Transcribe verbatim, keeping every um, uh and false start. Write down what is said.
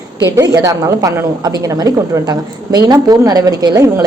கேட்டு எதா இருந்தாலும் பண்ணணும் அப்படிங்கிற மாதிரி கொண்டு வந்துட்டாங்க. மெயினாக போர் நடவடிக்கையில் இவங்களை.